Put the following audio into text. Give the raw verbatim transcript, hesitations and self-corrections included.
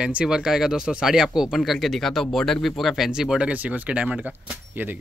Fancy work आएगा दोस्तों। साड़ी आपको ओपन करके दिखाता हूँ, बॉर्डर भी पूरा फैंसी बॉर्डर है सिरोस्की डायमंड का। ये देखिए।